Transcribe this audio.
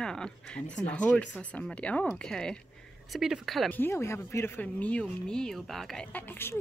Yeah, it's on hold for somebody. Oh, okay. It's a beautiful color. Here we have a beautiful Miu Miu bag. I actually